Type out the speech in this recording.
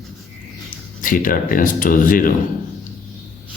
Theta tends to 0.